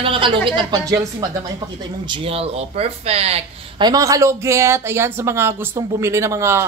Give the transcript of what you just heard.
Mga kalugit, nagpa-gel si madam. Ay, pakita imong gel. Oh, perfect. Ay, mga kalugit, ayan, sa mga gustong bumili ng mga